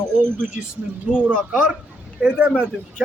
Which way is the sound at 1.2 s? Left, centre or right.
Right.